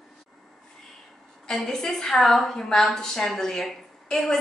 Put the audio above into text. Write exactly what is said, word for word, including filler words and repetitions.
And this is how you mount a chandelier. It was